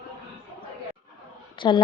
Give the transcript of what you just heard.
చల్ల.